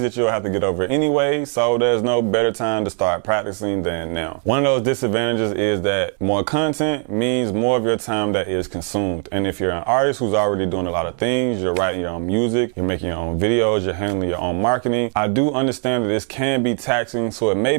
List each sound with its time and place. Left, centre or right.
0.0 s speech: centre